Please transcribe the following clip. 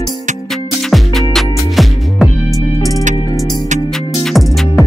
(no speech)